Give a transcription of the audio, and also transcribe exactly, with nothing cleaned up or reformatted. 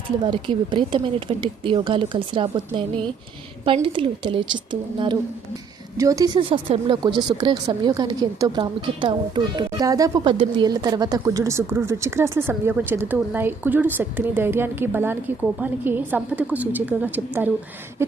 వారికి విపరీతమైనటువంటి యోగాలు కలిసి రాబోతున్నాయని పండితులు తెలియజేస్తూ ఉన్నారు. జ్యోతిష శాస్త్రంలో కుజ శుక్ర సంయోగానికి ఎంతో ప్రాముఖ్యత ఉంటూ ఉంటుంది. దాదాపు పద్దెనిమిది ఏళ్ల తర్వాత కుజుడు శుక్రుడు వృశ్చిక రాశుల సంయోగం చెందుతూ ఉన్నాయి. కుజుడు శక్తిని, ధైర్యానికి, బలానికి, కోపానికి, సంపదకు సూచికగా చెప్తారు.